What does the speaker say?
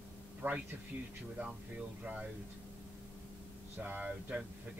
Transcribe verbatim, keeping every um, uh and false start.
Brighter future with Anfield Road. So don't forget.